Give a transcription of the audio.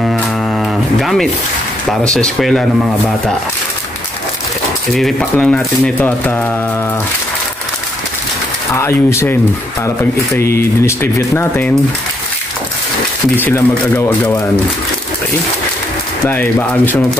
Gamit para sa eskwela ng mga bata. I-repack lang natin ito at aayusin para pag ito'y dinistribute natin, hindi sila mag-agaw-agawan. Okay? Dahil baka gusto mo.